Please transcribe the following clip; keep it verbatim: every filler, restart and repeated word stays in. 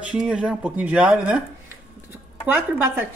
Já, um pouquinho de alho, né? Quatro batatinhas.